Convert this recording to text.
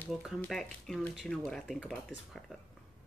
We'll come back and let you know what I think about this product.